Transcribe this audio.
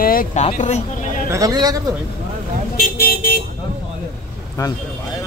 क्या कर रहे हैं? क्या करते भाई? हाँ।